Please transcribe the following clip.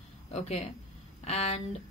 Okay, and